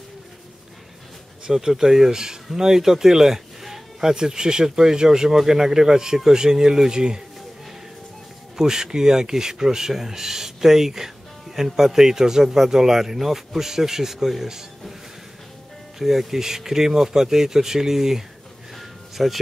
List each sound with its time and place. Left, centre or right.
1.5 s speech: centre
8.5 s speech: centre
16.0 s speech: centre
18.8 s a sound: centre